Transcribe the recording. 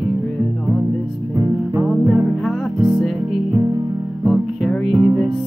Rid of this pain I'll never have to say. I'll carry this.